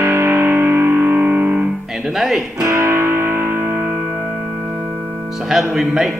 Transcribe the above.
And an A. So how do we make